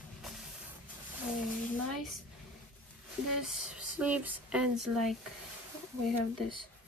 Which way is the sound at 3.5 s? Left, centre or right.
Centre.